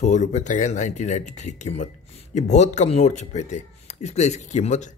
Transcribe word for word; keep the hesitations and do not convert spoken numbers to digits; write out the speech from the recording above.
सौ रुपये तक है nineteen eighty three कीमत। ये बहुत कम नोट छपे थे, इसलिए इसकी कीमत।